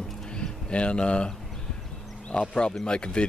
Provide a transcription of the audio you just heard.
And I'll probably make a video.